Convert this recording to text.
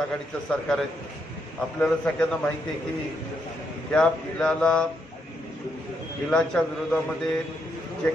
आघाडीचं सरकार आहे. आपल्याला सगळ्यांना माहिती आहे की या बिलाच्या विरोधामध्ये जे